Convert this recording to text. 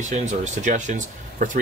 Or suggestions for